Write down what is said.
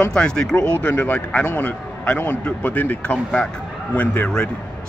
Sometimes they grow older and they're like, I don't want to do it, but then they come back when they're ready.